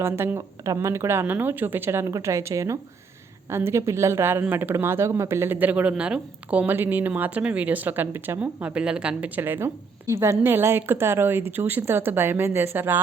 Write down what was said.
బలవంతంగా రమ్మని కూడా అనను, చూపించడానికి కూడా ట్రై చేయను. అందుకే పిల్లలు రారనమాట. ఇప్పుడు మాతో మా పిల్లలు ఇద్దరు కూడా ఉన్నారు. కోమలి నేను మాత్రమే వీడియోస్లో కనిపించాము, మా పిల్లలు కనిపించలేదు. ఇవన్నీ ఎలా ఎక్కుతారో ఇది చూసిన తర్వాత భయమైంది సార్.